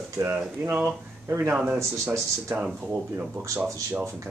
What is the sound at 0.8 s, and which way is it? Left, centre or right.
Speech, right.